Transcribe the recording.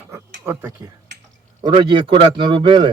От такі. Вроді акуратно робили.